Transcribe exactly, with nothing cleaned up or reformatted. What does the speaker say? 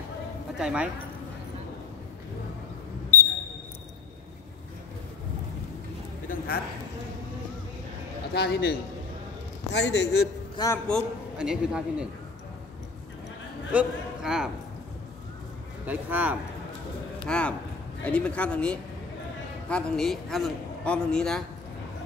เข้าใจไหม ไม่ต้องทัด เอาท่าที่หนึ่ง ท่าที่หนึ่งคือข้ามปุ๊บอันนี้คือท่าที่หนึ่ง ปุ๊บข้าม ใช้ข้าม ข้ามอันนี้มันข้ามทางนี้ ข้ามทางนี้ข้ามทางอ้อมทางนี้นะ